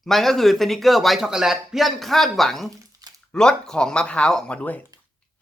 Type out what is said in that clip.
มันก็คือ Snickers white chocolate พี่อันคาดหวัง รสของมะพร้าวออกมาด้วย